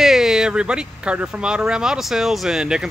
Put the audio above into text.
Hey everybody, Carter from Autorama Auto Sales in Dickinson,